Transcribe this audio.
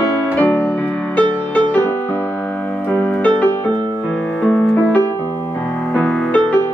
(no speech)